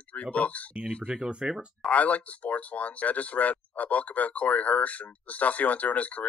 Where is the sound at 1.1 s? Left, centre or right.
Centre.